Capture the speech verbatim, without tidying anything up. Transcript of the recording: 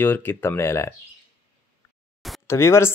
की थंबनेल है। तो व्यूअर्स।